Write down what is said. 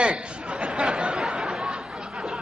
Thanks.